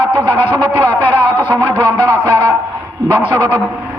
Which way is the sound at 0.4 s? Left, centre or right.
Left.